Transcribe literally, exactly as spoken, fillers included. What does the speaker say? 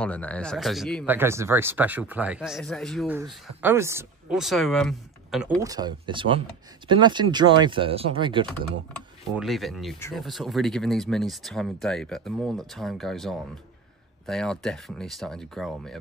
Colin, that is. that goes No, that's for you, that goes in a very special place. That is, that is yours. I was also um, an auto, this one. It's been left in drive though. That's not very good for them. We'll, we'll leave it in neutral. Never sort of really given these minis the time of day, but the more that time goes on, they are definitely starting to grow on me.